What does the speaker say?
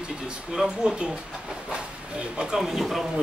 Просветительскую работу. Пока мы не проводим.